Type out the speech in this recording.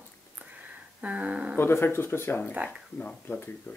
Od efektów specjalnych. Tak. No, dla tych gości.